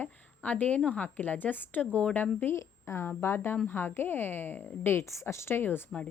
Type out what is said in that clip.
ಅದೇನು ಹಾಕಿಲ್ಲ, ಜಸ್ಟ್ ಗೋಡಂಬಿ, ಬಾದಾಮ್ ಹಾಗೆ ಡೇಟ್ಸ್ ಅಷ್ಟೇ ಯೂಸ್ ಮಾಡಿ.